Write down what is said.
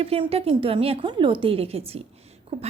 ফ্লেমটা কিন্তু আমি এখন লোতেই রেখেছি। খুব।